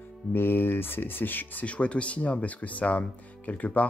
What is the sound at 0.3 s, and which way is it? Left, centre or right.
Speech, left.